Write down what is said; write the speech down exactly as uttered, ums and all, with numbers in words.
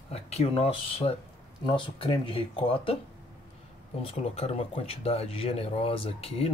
Aqui o nosso, nosso creme de ricota. Vamos colocar uma quantidade generosa aqui.